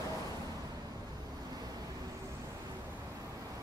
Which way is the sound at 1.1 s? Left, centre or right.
Right.